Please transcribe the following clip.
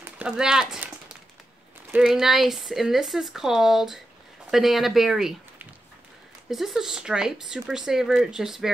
Of that. Very nice. And this is called Banana Berry. Is this a stripe? Supersaver, just very